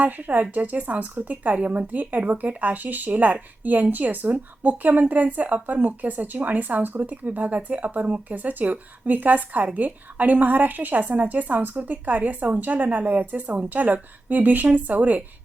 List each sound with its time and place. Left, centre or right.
0.0 s a woman's voice: right